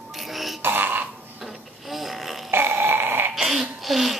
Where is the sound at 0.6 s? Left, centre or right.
Right.